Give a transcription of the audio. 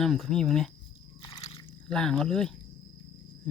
น้ำก็มีตรงนี้ ล้างเอาเลย